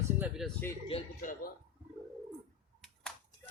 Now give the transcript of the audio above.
Biraz şey gel bu tarafa.